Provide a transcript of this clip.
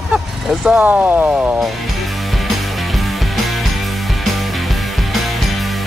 Eso.